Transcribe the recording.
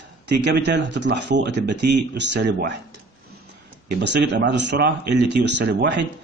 T capital هتطلع فوق هتبقى T أس سالب 1. يبقى صيغة أبعاد السرعة L T أس سالب 1.